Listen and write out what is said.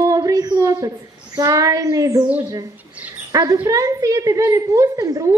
Добрий хлопець, файний дуже. А до Франції тебе не пустим, друже.